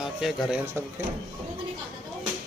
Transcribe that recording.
यहाँ के घर हैं सबके।